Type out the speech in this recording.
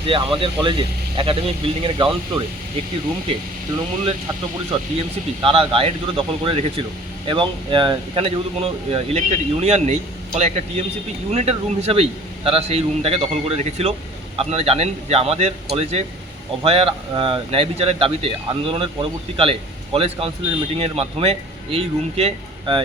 যে আমাদের কলেজের একাডেমিক বিল্ডিংয়ের গ্রাউন্ড ফ্লোরে একটি রুমকে তৃণমূলের ছাত্র পরিষদ টিএমসিপি তারা গায়ের জোরে দখল করে রেখেছিল এবং এখানে যেহেতু কোনো ইলেক্টেড ইউনিয়ন নেই, ফলে একটা টিএমসিপি ইউনিটের রুম হিসাবেই তারা সেই রুমটাকে দখল করে রেখেছিল। আপনারা জানেন যে আমাদের কলেজে অভয়ার ন্যায় বিচারের দাবিতে আন্দোলনের পরবর্তীকালে কলেজ কাউন্সিলের মিটিংয়ের মাধ্যমে এই রুমকে